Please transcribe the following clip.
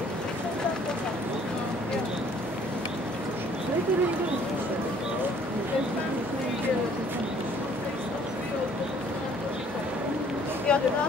Jo,